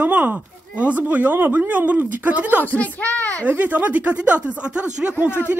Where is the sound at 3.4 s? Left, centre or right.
Right.